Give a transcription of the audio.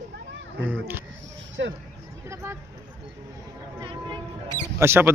अशा.